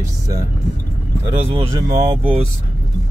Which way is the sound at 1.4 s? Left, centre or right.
Centre.